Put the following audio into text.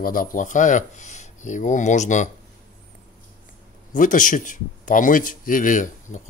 Вода плохая, его можно вытащить, помыть или на